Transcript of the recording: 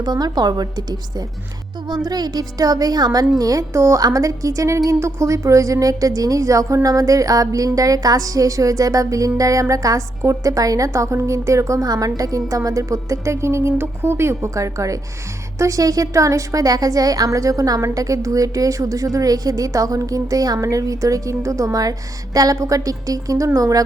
আমার পরবর্তী টিপসে। তো বন্ধুরা, এই টিপসটা হবে হামান নিয়ে। তো আমাদের কিচেনের কিন্তু খুবই প্রয়োজনীয় একটা জিনিস। যখন আমাদের ব্লেন্ডারে কাজ শেষ হয়ে যায় বা ব্লেন্ডারে আমরা কাজ করতে পারি না, তখন কিন্তু এরকম হামানটা কিন্তু আমাদের প্রত্যেকটা কিনে কিন্তু খুবই উপকার করে। তো সেই ক্ষেত্রে অনেক সময় দেখা যায় আমরা যখন হামানটাকে ধুয়ে টুয়ে শুধু শুধু রেখে দিই, তখন কিন্তু এই হামানের ভিতরে কিন্তু তোমার তেলাপোকা টিকটিক কিন্তু নোংরা।